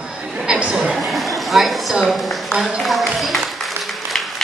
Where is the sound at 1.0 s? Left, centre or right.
Centre.